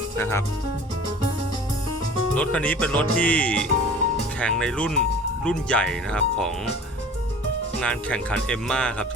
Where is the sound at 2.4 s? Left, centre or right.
Centre.